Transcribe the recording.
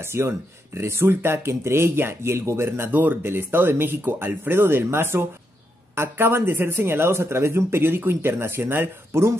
Resulta que entre ella y el gobernador del Estado de México, Alfredo del Mazo, acaban de ser señalados a través de un periódico internacional por un